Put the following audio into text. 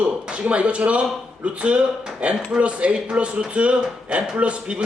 시그마 이것처럼 루트 n 플러스 a 플러스 루트 n 플러스 b분의.